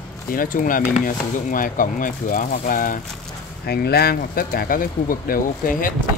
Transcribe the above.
Thì nói chung là mình sử dụng ngoài cổng, ngoài cửa hoặc là hành lang hoặc tất cả các cái khu vực đều ok hết.